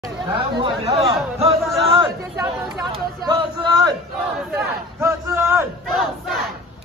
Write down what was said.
来，我柯志恩，柯志恩，柯志恩。